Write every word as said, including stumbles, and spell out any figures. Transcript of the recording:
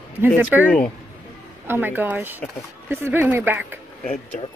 That's Zipper. Cool. Oh my gosh. This is bringing me back. That dark.